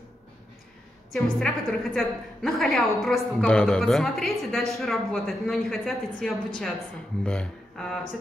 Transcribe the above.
Те мастера, которые хотят на халяву просто у кого-то подсмотреть и дальше работать, но не хотят идти обучаться. Да.